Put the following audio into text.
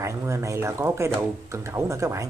Bạn này là có cái đồ cần cẩu nè các bạn.